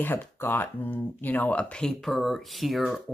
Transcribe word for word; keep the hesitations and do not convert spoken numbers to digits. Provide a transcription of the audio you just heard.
Have gotten, you know, a paper here.